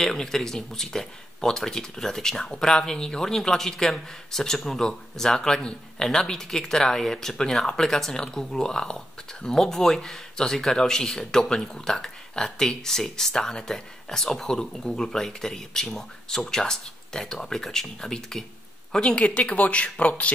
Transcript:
U některých z nich musíte potvrdit dodatečná oprávnění. Horním tlačítkem se přepnu do základní nabídky, která je přeplněna aplikacemi od Google a od Mobvoi. Co se týká dalších doplňků, tak ty si stáhnete z obchodu Google Play, který je přímo součástí této aplikační nabídky. Hodinky TicWatch Pro 3.